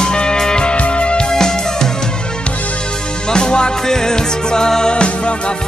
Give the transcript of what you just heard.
Mama, wipe this blood from my